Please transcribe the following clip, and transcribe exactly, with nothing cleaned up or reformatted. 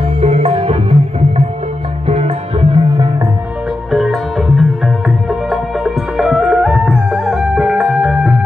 (no speech)